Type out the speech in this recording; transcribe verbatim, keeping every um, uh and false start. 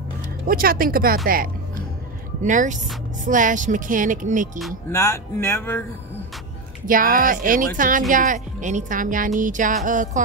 What y'all think about that? Nurse slash mechanic Nikki. Not never. Y'all, anytime y'all, anytime y'all need y'all uh car.